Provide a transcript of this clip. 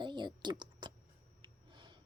여기 부분.